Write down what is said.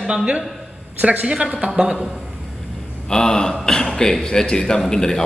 Panggil, seleksinya kan ketat banget tuh. Oke, saya cerita mungkin dari